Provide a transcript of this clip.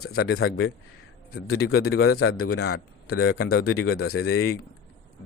চারটি থাকবে, দুটি করে দুটি করে 4 দুগুণে 8, তাহলে এখান থেকে দুটি করে দেওয়া আছে। যে এই।